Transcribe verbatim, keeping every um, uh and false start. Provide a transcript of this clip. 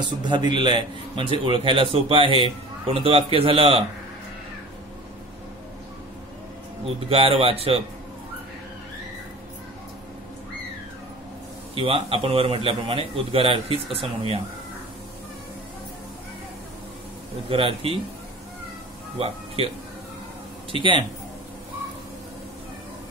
सुद्धा दिलेलं आहे, म्हणजे ओळखायला सोपं आहे. कोणतं वाक्य झालं? उद्गारवाचक, किंवा आपण वर म्हटल्याप्रमाणे उद्गारार्थीच असं म्हणूया, उद्गारार्थी वाक्य. ठीक आहे.